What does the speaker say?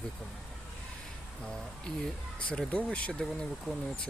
Виконані. І середовище, де вони виконуються,